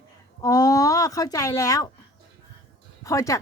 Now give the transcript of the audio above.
อ๋อ เข้าใจแล้ว พอจะ